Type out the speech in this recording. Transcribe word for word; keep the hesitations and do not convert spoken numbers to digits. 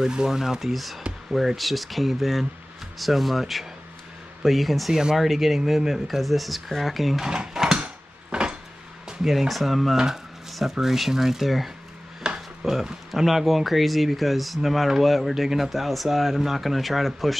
Blown out these where it's just caved in so much. But you can see I'm already getting movement because this is cracking. Getting some uh, separation right there. But I'm not going crazy because no matter what, we're digging up the outside. I'm not gonna try to push